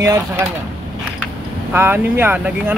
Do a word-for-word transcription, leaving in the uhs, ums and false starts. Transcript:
Nangyari sa kanya? Anim yan, naging ano.